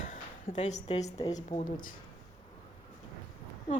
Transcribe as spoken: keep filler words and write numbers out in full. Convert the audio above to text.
Десь, десь, десь будуть. Ну,